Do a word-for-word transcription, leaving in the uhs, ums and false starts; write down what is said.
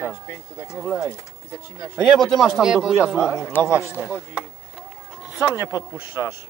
No wlej. No nie, bo ty masz tam do chuja złomu. No właśnie. Co mnie podpuszczasz?